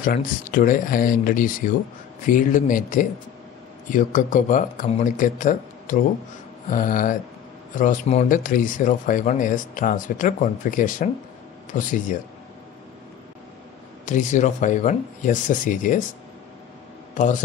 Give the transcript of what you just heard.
Friends, today I introduce you FieldMate UCOCOPA communicator through Rosemount 3051S transmitter configuration procedure. 3051S series power.